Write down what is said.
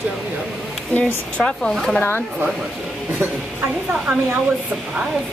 There's Trifoam coming on. I like my shirt. I guess I was surprised.